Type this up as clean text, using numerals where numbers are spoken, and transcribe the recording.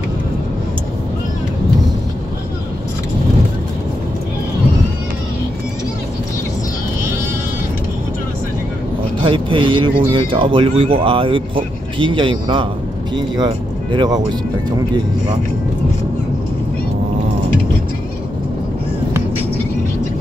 타이페이 101 저 멀리 보이고, 아, 여기 비행장이구나. 비행기가 내려가고 있습니다. 경비행기가.